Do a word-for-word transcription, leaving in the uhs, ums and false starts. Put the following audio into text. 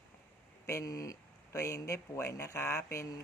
เป็นตัวเองได้ป่วยนะคะ เป็น